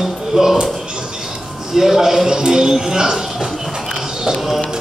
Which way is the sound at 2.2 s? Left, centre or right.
Right.